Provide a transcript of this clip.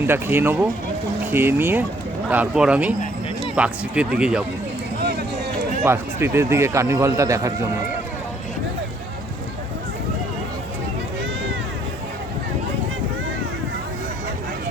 খেয়ে নেবো, খেয়ে নিয়ে তারপর আমি পার্ক স্ট্রিটের দিকে যাব, পার্ক স্ট্রিটের দিকে কার্নিভালটা দেখার জন্য।